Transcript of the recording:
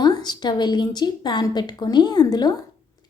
stove వెలిగించి pan పెట్టుకొని అందులో